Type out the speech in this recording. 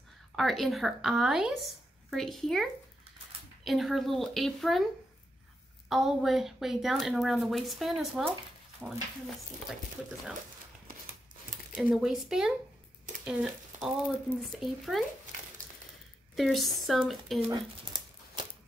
Are in her eyes right here, in her little apron, all the way down and around the waistband as well. Hold on, let me see if I can put this out. In the waistband and all up in this apron. There's some in